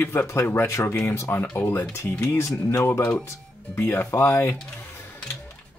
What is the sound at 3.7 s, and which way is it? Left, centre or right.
Speech, left.